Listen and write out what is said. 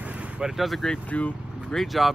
But it does a great job.